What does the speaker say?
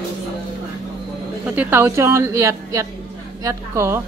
嗰啲豆漿一一一個。